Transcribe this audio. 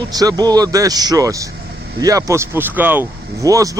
Це було десь щось. Я поспускав воздух.